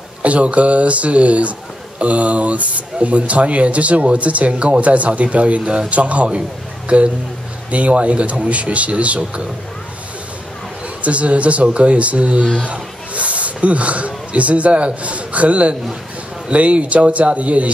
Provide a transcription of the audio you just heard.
这首歌是，我们团员，就是我之前跟我在草地表演的庄浩宇，跟另外一个同学写的这首歌。这首歌也是在很冷、雷雨交加的夜里。